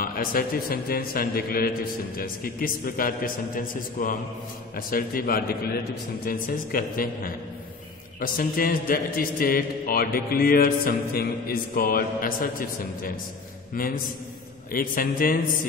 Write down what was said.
Assertive sentence and declarative sentence, कि किस प्रकार के सेंटेंसेस को हम असर्टिव और डिक्लेरेटिव सेंटेंसेस कहते हैं। A sentence that state or declare something is called assertive sentence. Means एक सेंटेंस।